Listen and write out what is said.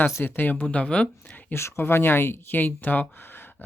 Tej obudowy i szykowania jej do